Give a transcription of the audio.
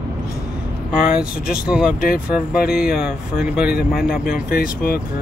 Alright, so just a little update for everybody, for anybody that might not be on Facebook or